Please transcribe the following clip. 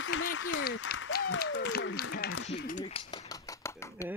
Back here.